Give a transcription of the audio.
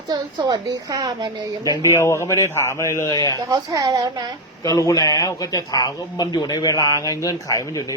จะสวัสดีค่ะมาเนี่ยยัง อย่างเดียวอะก็ไม่ได้ถามอะไรเลยอ่ะ แต่เขาแชร์แล้วนะ ก็รู้แล้วก็จะถามก็มันอยู่ในเวลาไงเงื่อนไขมันอยู่ใน